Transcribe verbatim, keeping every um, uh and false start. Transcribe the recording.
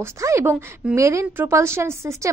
ব্যবস্থা এবং marine propulsion system.